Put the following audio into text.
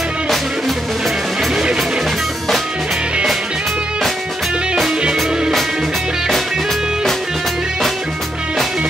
(no speech)